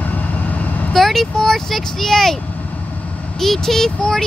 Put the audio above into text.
3468 ET40.